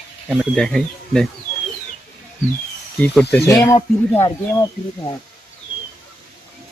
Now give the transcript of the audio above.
আমি একটু দেখাই, দেখো কি করতেছে। Game of Free Fire, game of Free Fire.